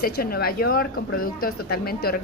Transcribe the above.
Hecho en Nueva York, con productos totalmente orgánicos.